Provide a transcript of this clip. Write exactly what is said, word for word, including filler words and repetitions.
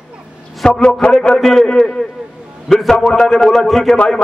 सब लोग खड़े कर दिए। बिरसा मुंडा ने बोला, ठीक है भाई।